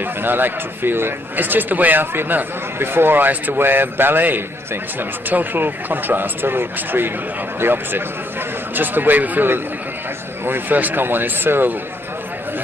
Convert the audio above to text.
And I like to feel, it's just the way I feel now. Before I used to wear ballet things, it was total contrast, total extreme, the opposite. Just the way we feel when we first come on is so.